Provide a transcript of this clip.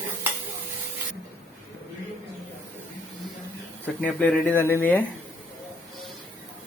चटणी आपली रेडी झालेली आहे.